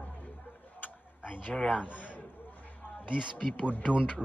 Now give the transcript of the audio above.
Nigerians, these people don't.